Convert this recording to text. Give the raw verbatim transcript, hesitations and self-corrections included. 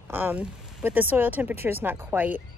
Um, with the soil temperatures not quite